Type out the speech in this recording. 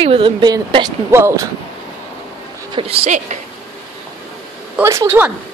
With them being the best in the world. Pretty sick. Well, Xbox One.